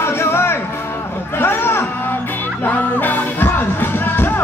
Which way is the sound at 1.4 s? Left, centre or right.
Left.